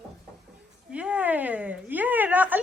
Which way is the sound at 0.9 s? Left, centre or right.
Centre.